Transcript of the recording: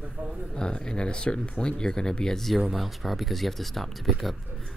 And at a certain point, you're going to be at 0 miles per hour because you have to stop to pick up.